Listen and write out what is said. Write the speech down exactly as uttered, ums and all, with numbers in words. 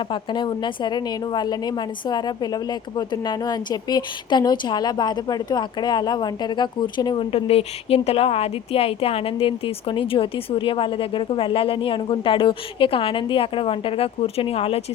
పక్కనే ఉన్నా సరే నేను వాళ్ళని మనసారా పిలవలేకపోతున్నాను అని చెప్పి తను చాలా బాధపడుతూ అక్కడే అలా ఒంటరిగా కూర్చొని ఉంటుంది. ఇంతలో ఆదిత్య అయితే ఆనందిని తీసుకొని జ్యోతి సూర్య వాళ్ళ దగ్గరకు వెళ్ళాలని అనుకుంటాడు. ఇక ఆనంది అక్కడ ఒంటరిగా కూర్చొని ఆలోచి.